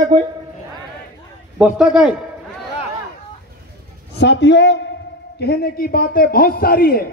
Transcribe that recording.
कोई? बसता काय? साथियों, कहने की बातें बहुत सारी है।